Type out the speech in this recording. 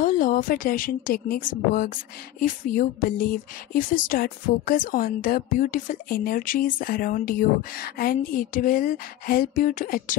Law of attraction techniques works if you believe, if you start focus on the beautiful energies around you, and it will help you to attract.